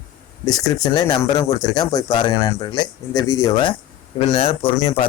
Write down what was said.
டிஸ்கிரிப்ஷனில் நம்பரும் கொடுத்துருக்கேன், போய் பாருங்கள் நண்பர்களே. இந்த வீடியோவை இவ்வளோ நேரம் பொறுமையாக பார்த்து.